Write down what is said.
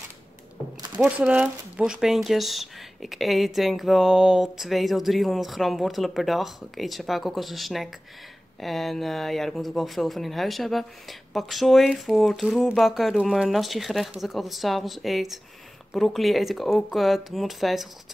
Wortelen, bospeentjes. Ik eet denk wel 200 tot 300 gram wortelen per dag. Ik eet ze vaak ook als een snack. En ja, daar moet ik wel veel van in huis hebben. Paksoi voor het roerbakken door mijn nasi gerecht dat ik altijd 's avonds eet. Broccoli eet ik ook 150 tot